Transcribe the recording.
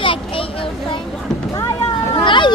Like 8 airplanes.